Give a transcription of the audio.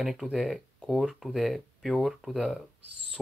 Connect to the core, to the pure, to the soul.